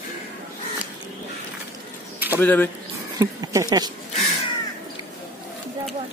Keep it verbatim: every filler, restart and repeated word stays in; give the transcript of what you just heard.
কবে যাবে?